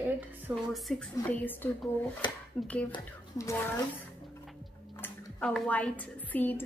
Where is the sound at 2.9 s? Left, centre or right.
Centre.